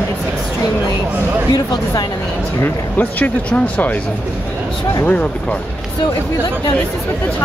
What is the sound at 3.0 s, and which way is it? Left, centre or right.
Speech, left.